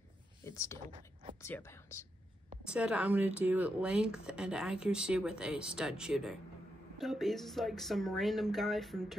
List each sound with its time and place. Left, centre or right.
0.4 s speech: centre
0.8 s speech: centre
1.4 s speech: centre
2.6 s speech: centre